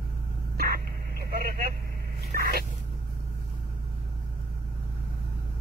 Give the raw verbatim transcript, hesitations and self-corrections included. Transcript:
Socorro, sir.